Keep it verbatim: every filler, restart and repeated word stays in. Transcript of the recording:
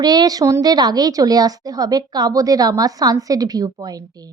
ঘুরে সন্ধ্যের আগেই চলে আসতে হবে কাবো দে রামা সানসেট ভিউ পয়েন্টে।